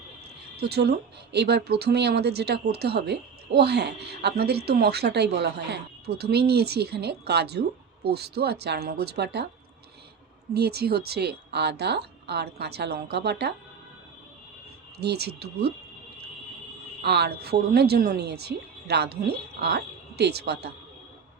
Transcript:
তো চলুন, এইবার প্রথমেই আমাদের যেটা করতে হবে, ও হ্যাঁ, আপনাদের তো মশলাটাই বলা হয়। হ্যাঁ, প্রথমেই নিয়েছি এখানে কাজু, পোস্ত আর চারমগজ বাটা, নিয়েছি হচ্ছে আদা আর কাঁচা লঙ্কা বাটা, নিয়েছি দুধ, আর ফোড়নের জন্য নিয়েছি রাঁধুনি আর তেজপাতা।